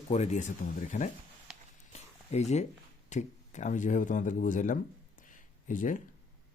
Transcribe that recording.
করে দিয়েছে তোমাদের এখানে। এই যে ঠিক আমি যেভাবে তোমাদেরকে বুঝাইলাম, এই যে।